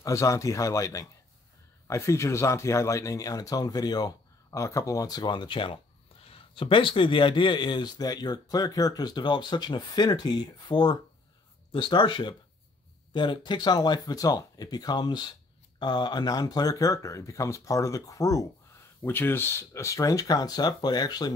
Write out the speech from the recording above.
Azhanti High Lightning. I featured Azhanti High Lightning on its own video a couple of months ago on the channel. So basically the idea is that your player characters develop such an affinity for the starship that it takes on a life of its own. It becomes a non-player character. It becomes part of the crew, which is a strange concept, but actually